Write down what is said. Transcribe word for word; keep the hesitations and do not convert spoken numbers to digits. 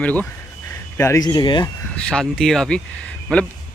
मेरे को, प्यारी सी जगह है, शांति है काफ़ी, मतलब।